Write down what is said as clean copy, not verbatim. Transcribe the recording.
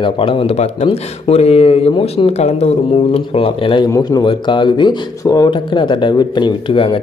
இந்த படம் வந்து பார்த்தீங்கன்னா ஒரு எமோஷன் கலந்த ஒரு மூவின்னு சொல்லலாம். ஏன்னா எமோஷன் ஒர்க் ஆகுது. ஸோ டக்குன்னு அதை டைவெர்ட் பண்ணி விட்டுருக்காங்க.